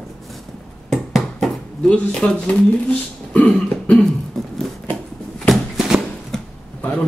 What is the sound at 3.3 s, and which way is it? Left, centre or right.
Speech, centre.